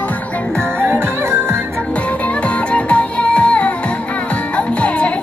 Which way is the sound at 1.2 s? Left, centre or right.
Right.